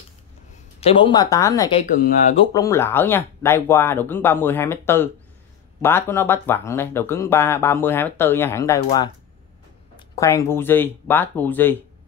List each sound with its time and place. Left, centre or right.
0.7 s speech: centre
2.0 s speech: left
2.5 s speech: centre